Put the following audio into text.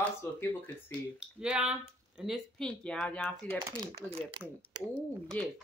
So people could see. Yeah, and it's pink, y'all. Y'all see that pink? Look at that pink. Ooh, yes.